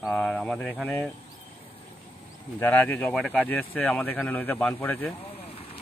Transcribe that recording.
আর আমাদের এখানে যারা আজকে জব কার্ডের কাজে এসছে, আমাদের এখানে নদীতে বান পড়েছে।